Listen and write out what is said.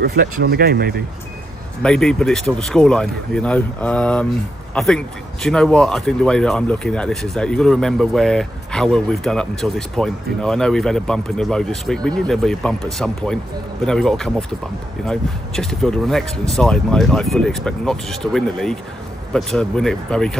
Reflection on the game, maybe? Maybe, but it's still the scoreline, you know. I think, do you know what? I think the way that I'm looking at this is that you've got to remember how well we've done up until this point. You know, I know we've had a bump in the road this week. We knew there'd be a bump at some point, but now we've got to come off the bump, you know. Chesterfield are an excellent side, and I fully expect them not just to win the league, but to win it very